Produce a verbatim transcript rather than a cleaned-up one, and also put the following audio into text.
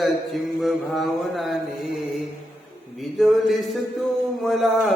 चिंब भावनाने भिजवलीस तू मला.